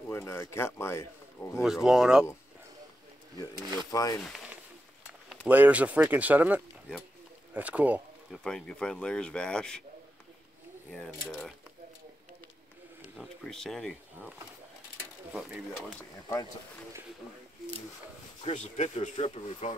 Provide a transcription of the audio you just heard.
When Katmai over was blowing up. Yeah, and you'll find layers of freaking sediment. Yep. That's cool. You'll find layers of ash, and it's pretty sandy. Oh. I thought maybe that was the find some. Chris's pit there strip, and we found.